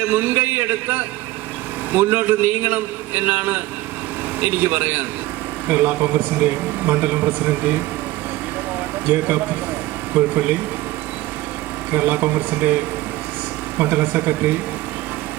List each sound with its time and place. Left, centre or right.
0.1 s a man's voice: right
9.0 s a man's voice: right
11.9 s a man's voice: right